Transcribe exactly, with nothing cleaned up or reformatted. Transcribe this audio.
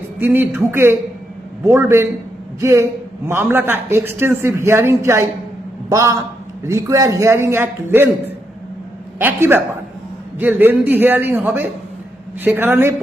তিনি ঢুকে বলবেন যে মামলাটা এক্সটেন্সিভ হিয়ারিং চাই বা require hearing at length, একই ব্যাপার, যে লেন্দি হিয়ারিং হবে সে কারণে।